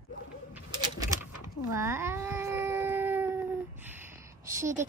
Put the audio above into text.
Wow. She.